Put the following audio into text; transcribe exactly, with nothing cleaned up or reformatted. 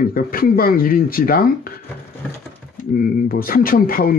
그러니까 평방 일 인치당 음, 뭐 삼천 파운드.